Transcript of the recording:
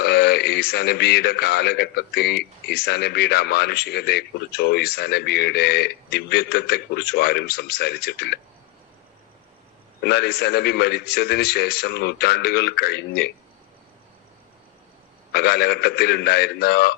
ഈസാ നബിയുടെ കാലഘട്ടത്തിൽ ഈസാ നബിയുടെ അമാനുഷികതയെക്കുറിച്ചോ ഈസാ നബിയുടെ ദിവ്യത്വത്തെക്കുറിച്ചോ ആരും സംസാരിച്ചിട്ടില്ല. എന്നാൽ ഈസാ നബി മരിച്ചതിന് ശേഷം നൂറ്റാണ്ടുകൾ കഴിഞ്ഞ് ആ കാലഘട്ടത്തിൽ ഉണ്ടായിരുന്ന